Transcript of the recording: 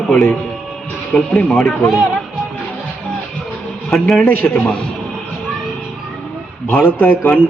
ಮಾಡಿಕೊಳ್ಳಿ, ಕಲ್ಪನೆ ಮಾಡಿಕೊಳ್ಳಿ. 12ನೇ ಶತಮಾನ, ಭಾರತ.